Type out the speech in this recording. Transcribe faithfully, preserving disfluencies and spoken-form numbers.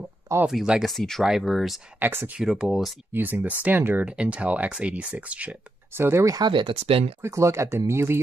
All of the legacy drivers, executables using the standard Intel x eighty-six chip. So there we have it. That's been a quick look at the Miele.